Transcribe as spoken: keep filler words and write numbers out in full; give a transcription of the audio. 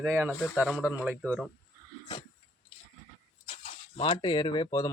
விதையானது தரமுடன் முளைத்து வரும். மாட்டு எருவே போதும்.